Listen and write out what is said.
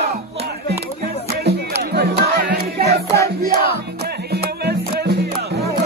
الله عليك السلفية، الله عليك السلفية، هي والسلفية.